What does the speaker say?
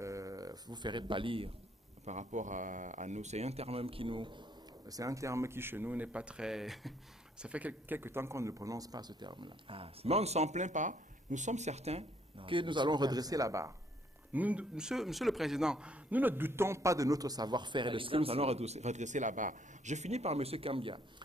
Vous ferez pâlir par rapport à nous. C'est un terme qui chez nous n'est pas très... Ça fait quelque temps qu'on ne prononce pas ce terme-là. Mais on ne s'en plaint pas. Nous sommes certains que nous allons redresser la barre. Monsieur le Président, nous ne doutons pas de notre savoir-faire et de ce que nous allons redresser la barre. Je finis par Monsieur Kambia.